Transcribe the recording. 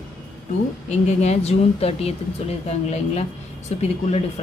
To எங்கேங்க? June 30ன்னு சொல்லியிருக்காங்க இல்லைங்களா? ஸோ இப்போ இதுக்குள்ள டிஃப்ரென்ஸ்.